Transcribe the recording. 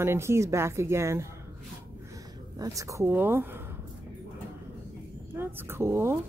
And he's back again. That's cool. That's cool.